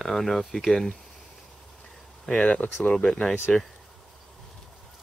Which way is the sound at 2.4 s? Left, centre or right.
Left.